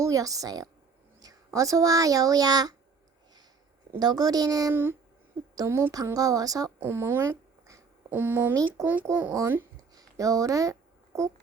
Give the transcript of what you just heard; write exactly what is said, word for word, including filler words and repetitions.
여우였어요. 어서와, 여우야. 너구리는 너무 반가워서 온몸을, 온몸이 꽁꽁 언 여우를 꼭.